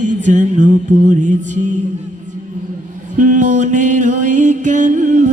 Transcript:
যেন পড়েছি মনের ওই।